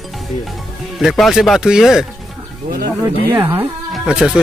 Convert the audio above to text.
लेखपाल से बात हुई है? दिए हैं। अच्छा।